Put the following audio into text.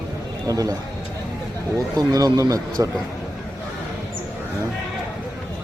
കണ്ടില്ലേ, പോത്തൊന്നിനൊന്ന് മെച്ചട്ടോ.